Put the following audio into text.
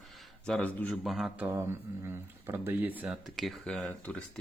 Зараз дуже багато продається таких туристичних.